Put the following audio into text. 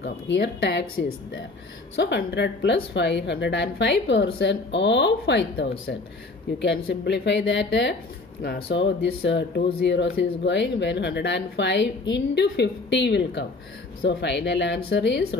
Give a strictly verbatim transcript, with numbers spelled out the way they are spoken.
Come. Here tax is there. So hundred plus five hundred and five percent of five thousand. You can simplify that. Uh, so this uh, two zeros is going when hundred and five into fifty will come. So final answer is.